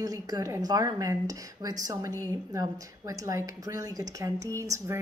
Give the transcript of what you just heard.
Really good environment with so many with like really good canteens, very